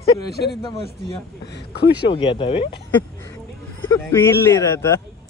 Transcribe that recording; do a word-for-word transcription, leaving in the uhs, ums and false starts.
Expression इतना मस्त दिया। खुश हो गया था वे, फील ले रहा था।